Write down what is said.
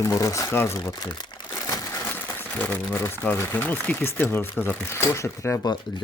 Розказувати. Скоро будемо розказувати. Ну, скільки встигну розказати, що ще треба для.